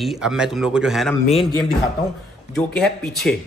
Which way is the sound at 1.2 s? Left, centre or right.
Centre.